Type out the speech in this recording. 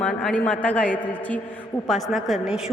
आणि माता गायत्रीची उपासना करणे.